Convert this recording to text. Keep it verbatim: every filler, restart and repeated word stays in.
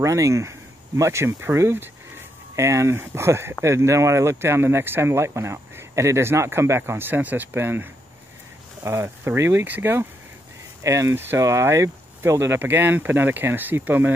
Running much improved, and, and then when I looked down the next time, the light went out, and it has not come back on since. It's been uh, three weeks ago. And so I filled it up again, put another can of Seafoam in.